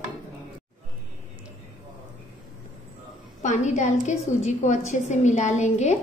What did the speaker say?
पानी डाल के सूजी को अच्छे से मिला लेंगे।